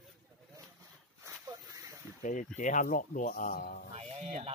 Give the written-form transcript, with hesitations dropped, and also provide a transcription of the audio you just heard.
Peb cev hab loj dua.